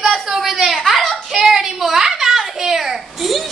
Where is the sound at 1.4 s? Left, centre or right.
Centre.